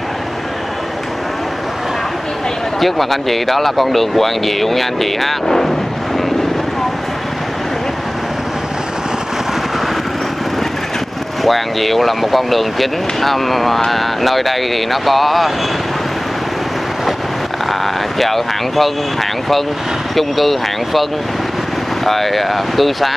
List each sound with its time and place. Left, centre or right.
2.8 s speech: centre
11.4 s speech: centre
18.2 s speech: centre
20.2 s speech: centre